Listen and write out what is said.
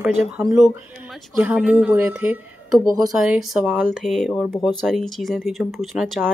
पर जब हम लोग यहाँ मूव हो रहे थे तो बहुत सारे सवाल थे और बहुत सारी चीज़ें थी जो हम पूछना चाह।